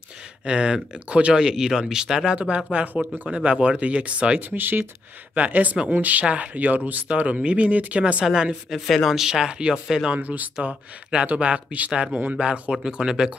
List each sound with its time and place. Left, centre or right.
0.5 s speech: right
2.3 s speech: right
4.5 s speech: right
5.3 s speech: right
6.2 s speech: right
8.0 s speech: right
8.8 s speech: centre
9.1 s speech: centre
10.0 s speech: right
11.2 s speech: right
11.9 s speech: right
12.8 s speech: centre